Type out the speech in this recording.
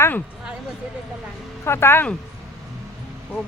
ง ข้าวตัง โอ้